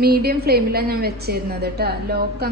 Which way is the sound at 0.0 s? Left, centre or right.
Right.